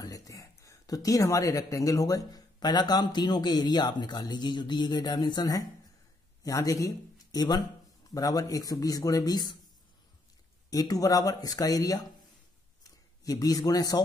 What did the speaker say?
लेते हैं। तो तीन हमारे रेक्टेंगल हो गए। पहला काम तीनों के एरिया आप निकाल लीजिए जो दिए गए डायमेंशन है। यहां देखिए A1 बराबर 120 गुणे 20, A2 बराबर इसका एरिया ये 20 गुणे 100।